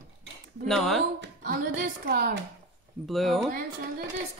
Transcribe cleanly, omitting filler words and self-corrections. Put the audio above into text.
Blue Noah. Under this car. Blue. Orange under this.